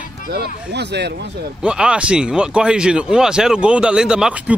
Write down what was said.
1-0, 1-0. Ah, sim, corrigindo. 1-0, gol da lenda Marcos Piu.